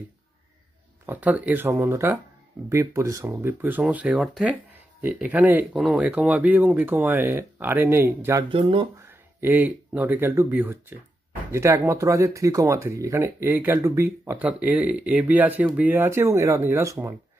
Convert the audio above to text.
অর্থাৎ এই সম্বন্ধটা বিপ্রতিসম। বিপ্রতিসম সেই অর্থে যে এখানে কোনো এ কমা বি এবং বি কমা এ আর এ নেই, যার জন্য এ not equal to B হচ্ছে। যেটা একমাত্র আছে 3 কমা 3, এখানে এ equal to B, অর্থাৎ এ বি আছে, বি এ আছে এবং এরা নিজেরা সমান।